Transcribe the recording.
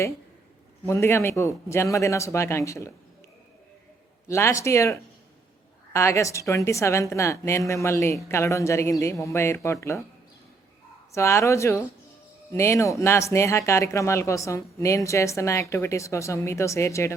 ముందుగా మీకు జన్మదిన శుభాకాంక్షలు. Last year August 27న నేను మిమ్మల్ని కలవడం జరిగింది ముంబై ఎయిర్పోర్ట్లో. సో ఆ రోజు నేను నా స్నేహ కార్యక్రమాల కోసం, నేను చేస్తున్న యాక్టివిటీస్ కోసం మీతో షేర్ చేయడం.